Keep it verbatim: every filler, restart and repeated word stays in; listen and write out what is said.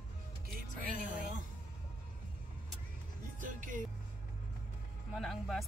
So anyway. It's okay. Mao na ang bus.